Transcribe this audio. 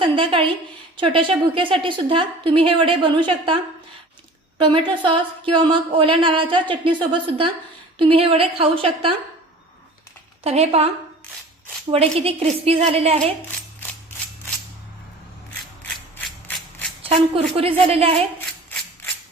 संध्याकाळी छोट्याशा भुकेसाठी सुद्धा तुम्ही हे वडे बनवू शकता. टोमॅटो सॉस किंवा मग ओल्या नारळाच्या चटणीसोबत सुद्धा तुम्ही हे वडे खाऊ शकता. तर हे पहा, वडे किती क्रिस्पी झालेले आहेत, छान कुरकुरीत झालेले आहेत.